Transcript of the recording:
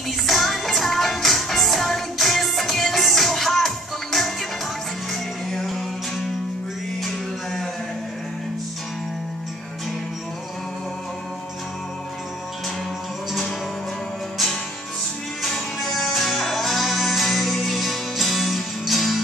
On top, sun-kissed skin so hot, we'll melt your popsicle. Relax anymore. Tonight.